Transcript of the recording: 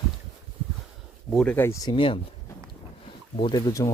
모래가 있으면 모래로 좀.